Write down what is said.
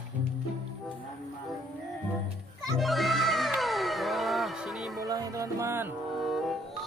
Wah, sini bolanya teman-teman.